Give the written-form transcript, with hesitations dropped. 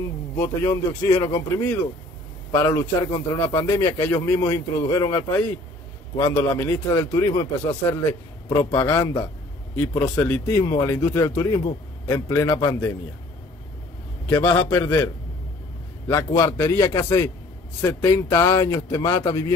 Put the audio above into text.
Botellón de oxígeno comprimido para luchar contra una pandemia que ellos mismos introdujeron al país cuando la ministra del Turismo empezó a hacerle propaganda y proselitismo a la industria del turismo en plena pandemia. ¿Qué vas a perder? La cuartería que hace 70 años te mata viviendo.